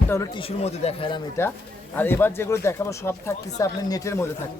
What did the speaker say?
এটা হলো টিস্যুর মধ্যে দেখাইলাম এটা। আর এবার যেগুলো দেখাবো সব থাকতেছে আপনার নেটের মধ্যে থাকছে।